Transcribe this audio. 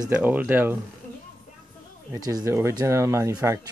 The Odell, which is the original manufacturer.